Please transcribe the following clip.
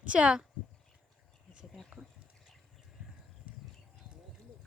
আচ্ছা, দেখো।